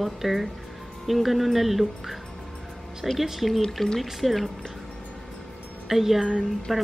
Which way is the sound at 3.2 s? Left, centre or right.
Centre.